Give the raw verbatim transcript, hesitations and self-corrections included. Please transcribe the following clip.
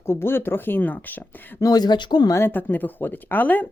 Буде трохи інакше. Ну, ось гачком в мене так не виходить. Але